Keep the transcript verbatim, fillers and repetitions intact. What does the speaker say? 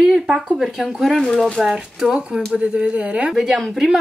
Il pacco perché ancora non l'ho aperto, come potete vedere. Vediamo prima.